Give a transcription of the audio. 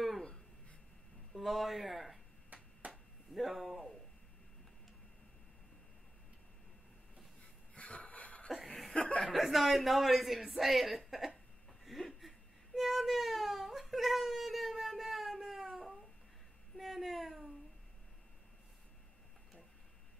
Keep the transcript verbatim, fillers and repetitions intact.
Lawyer. No. There's no, nobody's even saying it. No, no. No, no, no, no, no, no. No, no.